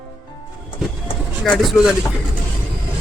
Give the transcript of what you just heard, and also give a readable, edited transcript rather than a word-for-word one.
गाडी स्लो झाली.